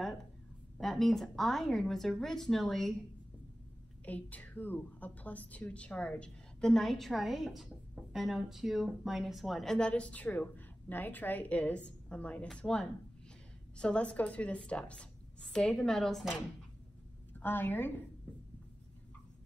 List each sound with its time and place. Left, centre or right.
0.7 s a woman's voice: centre
4.0 s a woman's voice: centre
17.3 s a woman's voice: left